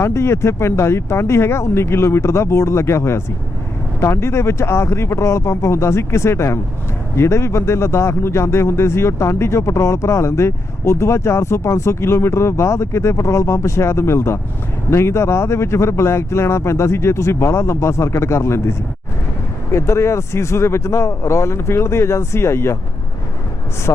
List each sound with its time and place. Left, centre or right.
0.0 s speech: left